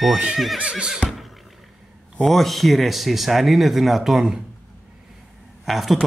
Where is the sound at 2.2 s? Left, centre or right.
Centre.